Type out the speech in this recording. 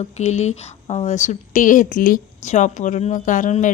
Luckily सुट्टी घेतली शॉपवरून, कारण.